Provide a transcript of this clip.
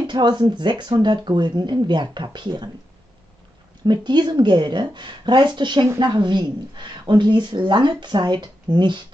1600 Gulden in Wertpapieren. Mit diesem Gelde reiste Schenk nach Wien und ließ lange Zeit nichts.